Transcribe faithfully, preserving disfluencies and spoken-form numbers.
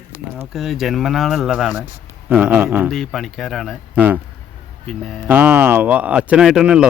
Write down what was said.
ഞങ്ങൾക്ക് ജന്മനാളുള്ളതാണ്. ആ ആ ആ ഇതിന്റെ ഈ പണിക്കാരാണ്. ആ പിന്നെ ആ വ- അച്ഛനായിട്ട് തന്നെ ഉള്ളതാ.